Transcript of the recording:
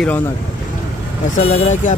रौनक, ऐसा लग रहा है कि आप।